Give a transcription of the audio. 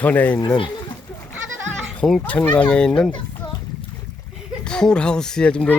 천에 있는 홍천강에 있는 풀하우스에 좀 놀러.